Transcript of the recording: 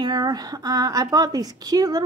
Here, I bought these cute little